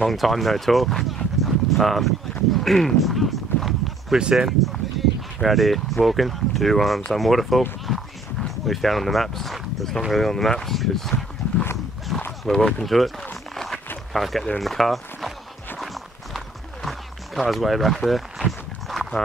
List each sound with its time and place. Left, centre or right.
0.0 s speech: centre
2.5 s a sound: centre
4.2 s speech: centre
4.5 s speech: centre
7.8 s a sound: centre
10.1 s speech: centre
13.3 s a sound: centre
14.1 s speech: centre
15.8 s run: centre
18.9 s horse: centre